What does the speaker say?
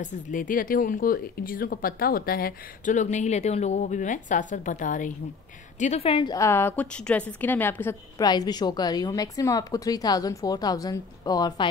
लेती रहती हूँ, उनको इन चीज़ों का पता होता है। जो लोग नहीं लेते उन लोगों को भी मैं साथ साथ बता रही हूँ। जी तो फ्रेंड्स, कुछ ड्रेसेस की ना मैं आपके साथ प्राइस भी शो कर रही हूँ। मैक्सिमम आपको 3000, 4000 और 5।